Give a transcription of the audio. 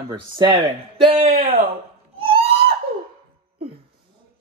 Number 7. Damn! Woo!